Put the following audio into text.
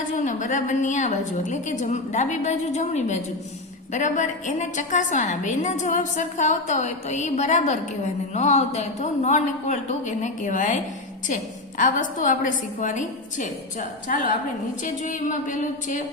બાજુ ને બરાબરની આ બાજુ, એટલે કે ડાબી બાજુ, જમણી બાજુ, બરાબર? એને ચકાસવાના. બેના જવાબ સરખા આવતા હોય તો એ બરાબર કહેવાય ને ન આવતા હોય તો not equal to એને કહેવાય છે. આ વસ્તુ આપણે શીખવાની છે. ચાલો, આપણે નીચે જોઈએ. એમાં પેલું જ છે.